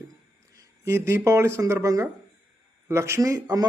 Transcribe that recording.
ఈ దీపావళి సందర్భంగా లక్ష్మీ అమ్మ.